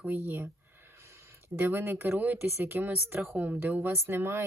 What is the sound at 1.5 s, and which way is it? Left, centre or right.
Speech, right.